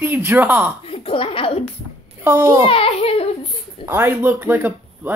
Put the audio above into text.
Did he draw? Clouds. Oh. Clouds. I look like a.